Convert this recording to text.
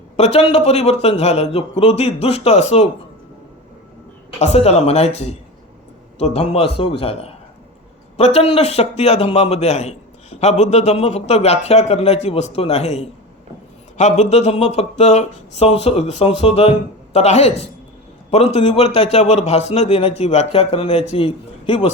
प्रचंड परिवर्तन झालं. जो क्रोधी दुष्ट अशोक असं त्याला म्हणायचे, तो धम्म अशोक झाला. प्रचंड शक्ती या धम्मामध्ये आहे. हा बुद्ध धम्म फक्त व्याख्या करण्याची वस्तू नाही. हा बुद्ध धम्म फक्त संशोधन तर आहेच, परंतु निव्वळ त्याच्यावर भाषणं देण्याची, व्याख्या करण्याची ही वस्तू.